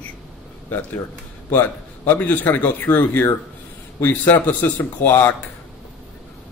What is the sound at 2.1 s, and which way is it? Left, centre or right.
Speech, left.